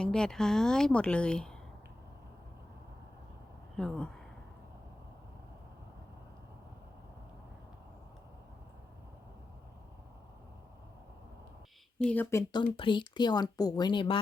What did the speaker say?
งแดดหายหมดเลย โอ้ นี่ก็เป็นต้นพริกที่ออนปลูกไว้ในบ้าน